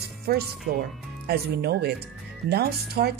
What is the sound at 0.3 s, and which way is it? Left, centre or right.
A woman's voice, right.